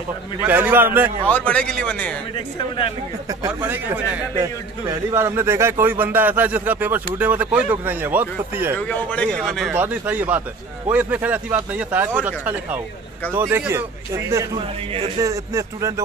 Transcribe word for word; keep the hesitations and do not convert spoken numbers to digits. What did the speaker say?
पहली बार हमने और बड़े के लिए बने हैं, और बड़े के लिए बने हैं। पहली बार हमने देखा है कोई बंदा ऐसा है जिसका पेपर छूटे हुए तो कोई दुख नहीं है, बहुत खुशी है, क्योंकि वो बड़े के लिए बने हैं। बहुत ही सही है बात है, कोई इसमें खैर ऐसी बात नहीं है, शायद कुछ अच्छा लिखा हो। तो देखिए इतने इतने इतने स्टूडेंट।